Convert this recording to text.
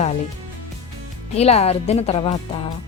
ఇలా రుద్దిన తర్వాత.